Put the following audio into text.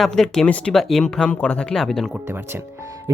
আপনাদের কেমিস্ট্রি বা M farm করা থাকলে আবেদন করতে পারছেন।